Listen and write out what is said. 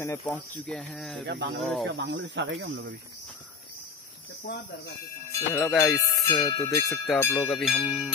पहुंच चुके हैं। बांग्लादेश आ गए हम लोग अभी। हेलो गाइस, तो देख सकते हो आप लोग अभी हम।